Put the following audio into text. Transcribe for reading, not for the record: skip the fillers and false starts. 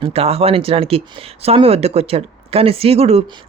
ఇంకా ఆహ్వానించడానికి స్వామి వద్దకు వచ్చాడు. కానీ శ్రీగురుడు